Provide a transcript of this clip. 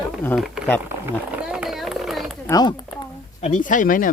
จับนะ ได้แล้วนี่ไง เอ้า อันนี้ใช่ไหมเนี่ย?